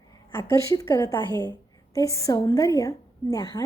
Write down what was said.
आकर्षित करत आहे. ते सौंदर्य न्याहाळ.